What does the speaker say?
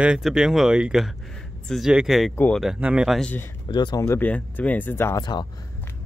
这边会有一个直接可以过的，那没关系，我就从这边，这边也是杂草。